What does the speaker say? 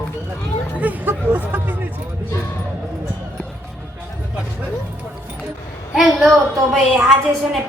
Hello, તો ભાઈ આજે છે ને.